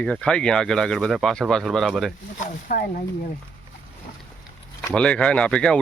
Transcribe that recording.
ખાઈ ગયા આગળ આગળ બધા, પાછળ પાછળ બરાબર હે. ખાય ને હવે. ભલે ખાય ને, આપે ક્યાં.